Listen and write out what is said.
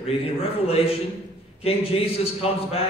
Reading Revelation, King Jesus comes back.